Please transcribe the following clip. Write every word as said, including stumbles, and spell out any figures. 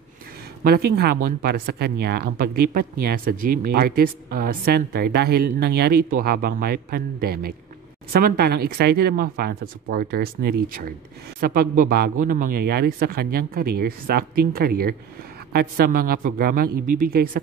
Malaking hamon para sa kanya ang paglipat niya sa G M A Artist uh, Center dahil nangyari ito habang may pandemic. Samantalang excited ang mga fans at supporters ni Richard sa pagbabago na mangyayari sa kanyang career, sa acting career at sa mga programang ibibigay sa